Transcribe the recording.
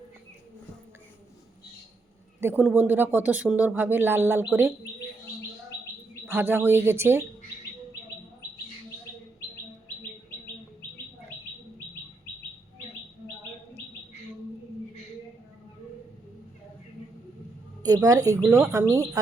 দেখুন বন্ধুরা, কত সুন্দরভাবে লাল লাল করে ভাজা হয়ে গেছে। এবার এগুলো আমি